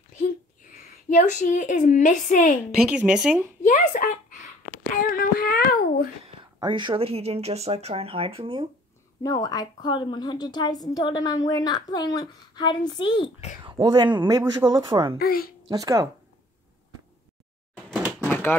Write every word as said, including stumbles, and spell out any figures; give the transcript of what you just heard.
Pink Yoshi is missing. Pinky's missing? Yes, I I don't know how. Are you sure that he didn't just, like, try and hide from you? No, I called him one hundred times and told him I'm, we're not playing hide and seek. Well, then maybe we should go look for him. Okay. Let's go. Oh my god.